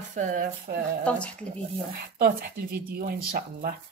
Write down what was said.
في حطوه تحت الفيديو. حطوه تحت الفيديو ان شاء الله.